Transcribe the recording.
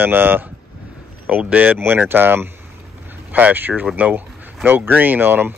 And old dead wintertime pastures with no green on them.